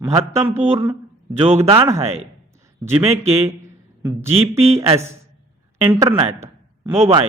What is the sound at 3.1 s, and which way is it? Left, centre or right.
Speech, right.